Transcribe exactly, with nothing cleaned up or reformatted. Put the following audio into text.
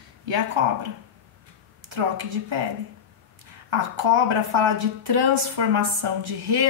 E a cobra? Troque de pele. A cobra fala de transformação, de